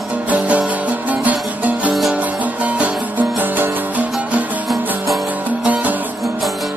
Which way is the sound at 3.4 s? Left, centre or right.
Right.